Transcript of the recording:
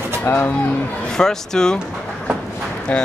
First two.